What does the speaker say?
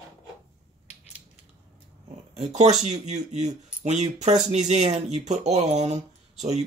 And of course, you when you pressing these in, you put oil on them. So you